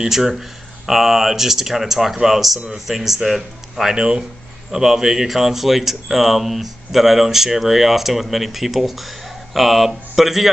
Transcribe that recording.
Future, just to kind of talk about some of the things that I know about Vega conflict that I don't share very often with many people. But if you guys